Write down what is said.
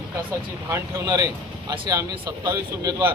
विकासाची भान ठेवणारे असे आम्ही 27 उमेदवार.